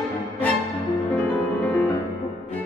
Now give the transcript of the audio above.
(no speech)